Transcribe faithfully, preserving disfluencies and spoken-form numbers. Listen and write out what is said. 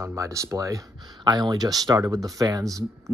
On my display. I only just started with the fans.